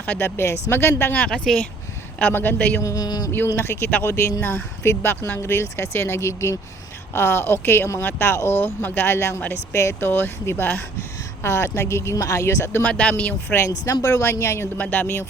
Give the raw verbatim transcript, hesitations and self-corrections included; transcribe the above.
The best. Maganda nga kasi ah, maganda yung yung nakikita ko din na feedback ng reels kasi nagiging ah, okay ang mga tao, magalang, marespeto, 'di ba? At nagiging maayos at dumadami yung friends. Number one yan, yung dumadami yung